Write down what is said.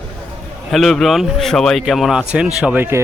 Hello everyone, সবাই কেমন আছেন? সবাইকে